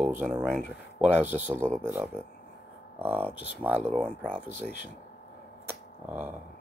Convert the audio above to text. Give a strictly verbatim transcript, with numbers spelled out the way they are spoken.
And arranger. Well, that was just a little bit of it. Uh, just my little improvisation. Uh,